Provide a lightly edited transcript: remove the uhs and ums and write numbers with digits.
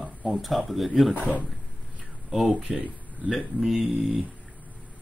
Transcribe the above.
On top of that inner covering. Okay, let me.